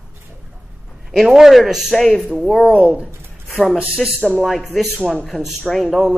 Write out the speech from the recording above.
In order to save the world from a system like this one, constrained only